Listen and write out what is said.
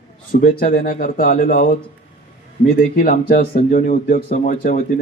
शुभेच्छा देण्याकरता आलेलो आहोत. मी देखील आमच्या संजीवनी उद्योग समूहाच्या वतीने.